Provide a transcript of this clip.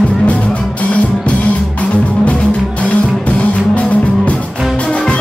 (no speech)